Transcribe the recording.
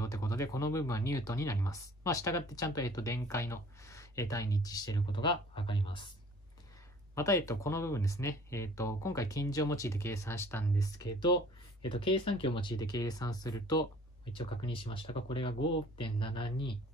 ということで、この部分はニュートンになります。まあ、したがってちゃんと、電界の単位に一致していることがわかります。また、この部分ですね。今回近似を用いて計算したんですけど、計算機を用いて計算すると、一応確認しましたが、これが5.72。